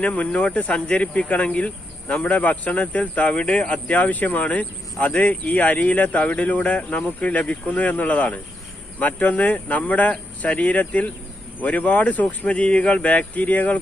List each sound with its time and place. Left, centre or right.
0.0 s speech: left